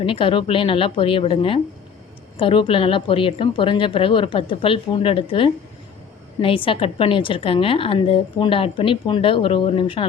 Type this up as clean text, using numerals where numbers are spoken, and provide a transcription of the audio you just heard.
பண்ணி கருவேப்பிலையும் நல்லா பொரிய விடுங்க. கருவேப்பிலை நல்லா பொரியட்டும். பொரிஞ்ச பிறகு ஒரு 10 பல் பூண்டு எடுத்து நைஸாக கட் பண்ணி வச்சுருக்காங்க. அந்த பூண்டை ஆட் பண்ணி பூண்டை ஒரு நிமிஷம்.